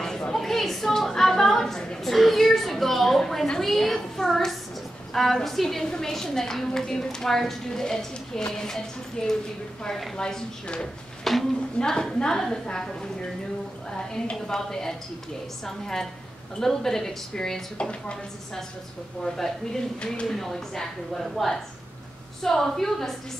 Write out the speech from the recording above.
Okay, so about 2 years ago, when we first received information that you would be required to do the EdTPA and EdTPA would be required for licensure, none of the faculty here knew anything about the EdTPA. Some had a little bit of experience with performance assessments before, but we didn't really know exactly what it was. So a few of us decided